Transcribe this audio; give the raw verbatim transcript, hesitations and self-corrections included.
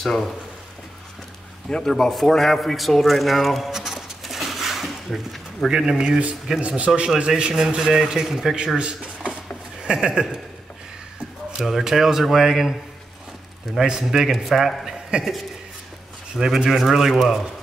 So, yep, they're about four and a half weeks old right now. They're, we're getting them used, getting some socialization in today, taking pictures. So their tails are wagging. They're nice and big and fat. So they've been doing really well.